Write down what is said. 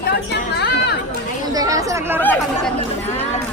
Hindi, kasi naglaro na kami kanina.